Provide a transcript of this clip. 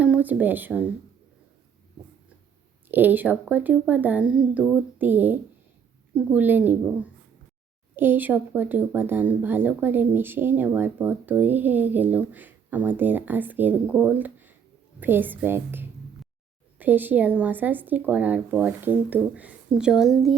চামচ বেসন। এই সবকটি উপাদান দুধ দিয়ে গুলে নিব। এই সবকটি উপাদান ভালো করে মিশিয়ে নেওয়ার পর তৈরি হয়ে গেল আমাদের আজকের gold face pack. Facial মাসাজটি করার পর কিন্তু জল দিয়ে।